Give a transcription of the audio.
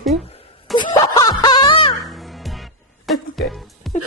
Good.